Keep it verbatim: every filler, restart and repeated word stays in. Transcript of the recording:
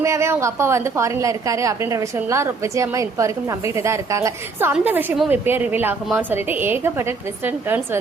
உண்மையாவே அவங்க அப்பா வந்து ஃபாரின்ல இருக்காரு அப்படின்ற விஷயம்லாம் விஜயம்மா இப்போ வரைக்கும் நம்பிக்கிட்டு தான் இருக்காங்க. ஸோ அந்த விஷயமும் இப்பயே ரிவீல் ஆகுமான்னு சொல்லிட்டு ஏகப்பட்ட twist and turns.